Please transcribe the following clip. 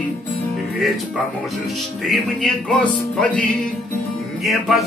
Ведь поможешь ты мне, Господи, не.